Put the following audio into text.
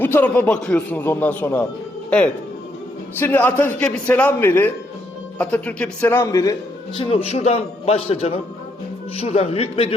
Bu tarafa bakıyorsunuz ondan sonra. Evet. Şimdi Atatürk'e bir selam verin. Atatürk'e bir selam verin. Şimdi şuradan başla canım. Şuradan hükmediyor.